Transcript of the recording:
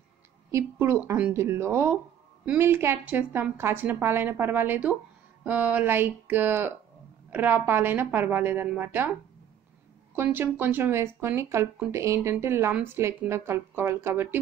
ఇప్పుడు అందులో milk add చేస్తాం. కాచిన పాలైనా పర్వాలేదు, లైక్ రా పాలైనా పర్వాలేదు అనమాట. కొంచెం కొంచెం వేసుకొని కలుపుకుంటే ఏంటంటే లమ్స్ లేకుండా కలుపుకోవాలి కాబట్టి.